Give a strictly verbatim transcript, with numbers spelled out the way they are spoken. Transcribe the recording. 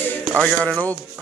I got an old.